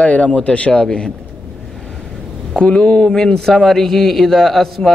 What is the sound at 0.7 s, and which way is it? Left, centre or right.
Speech, centre.